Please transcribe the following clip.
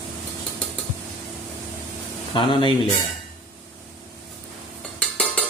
खाना नहीं मिलेगा।